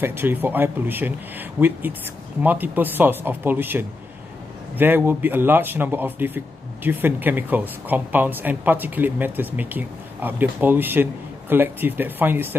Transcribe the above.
Factory for air pollution with its multiple source of pollution. There will be a large number of different chemicals, compounds and particulate matters making up the pollution collective that find itself.